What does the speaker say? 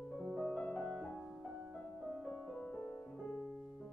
(no speech)